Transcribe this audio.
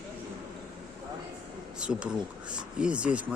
Супруг. И здесь.